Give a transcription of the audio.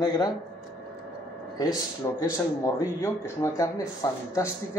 Negra es lo que es el morrillo, que es una carne fantástica.